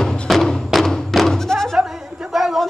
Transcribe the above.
Naa zabiri ti gbaai yɔŋ.